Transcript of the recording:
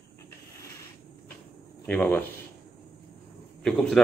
Ini Pak Bos. Cukup sudah.